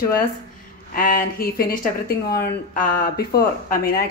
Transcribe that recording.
To us, and he finished everything on before, I mean.